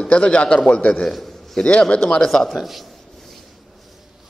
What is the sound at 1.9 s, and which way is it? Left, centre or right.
Speech, left.